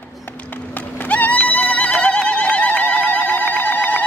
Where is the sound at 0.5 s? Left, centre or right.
Left.